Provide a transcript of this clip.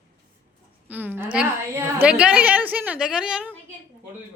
దగ్గర జరుగు సీను, దగ్గర జరుగు.